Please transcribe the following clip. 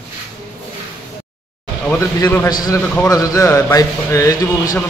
আমাদের বিজয়নগর ফায়ার স্টেশনে একটা খবর আছে যে বাইক এসডিও অফিসের সামনে।